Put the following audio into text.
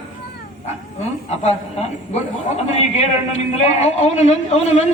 ಅಪ್ಪ. ಅಂದ್ರೆ ಈ ಗೇರಣ್ಣನಿಂದಲೇ. ಅವನು.